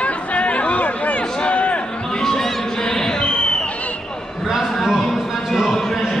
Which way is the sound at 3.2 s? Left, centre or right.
Left.